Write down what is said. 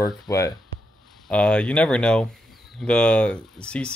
But you never know. The CC.